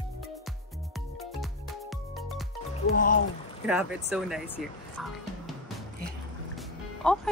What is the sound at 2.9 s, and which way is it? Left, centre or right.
Speech, left.